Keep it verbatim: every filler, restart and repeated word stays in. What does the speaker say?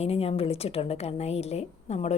അതിനെ ഞാൻ വിളിച്ചിട്ടുണ്ട്. കണ്ണായില്ലേ നമ്മുടെ.